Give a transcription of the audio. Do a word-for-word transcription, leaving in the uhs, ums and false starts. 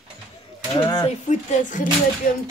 Ah. Sy voete is groot, oom.